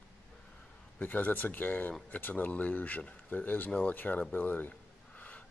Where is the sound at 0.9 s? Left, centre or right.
Left.